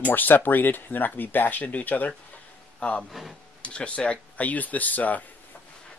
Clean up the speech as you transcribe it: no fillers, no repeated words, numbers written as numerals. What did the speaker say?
More separated, and they're not going to be bashed into each other. I'm just going to say I use this.